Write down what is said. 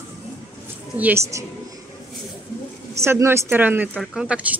Есть. С одной стороны только. Ну так чисто.